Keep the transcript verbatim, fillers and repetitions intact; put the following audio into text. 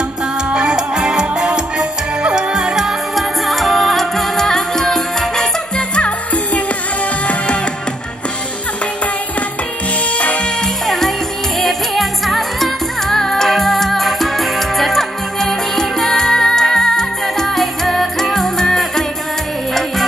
ต้องตอบ ว่ารักว่าชอบเธอมากล้นนี่ฉันจะทำยังไง ทำยังไงกันดี ให้มีเพียงฉันและเธอ จะทำยังไงดีนะ จะได้เธอเข้ามาใกล้ๆ